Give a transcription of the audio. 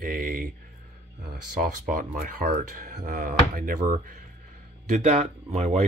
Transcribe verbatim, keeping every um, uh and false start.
A uh, soft spot in my heart. Uh, I never did that. My wife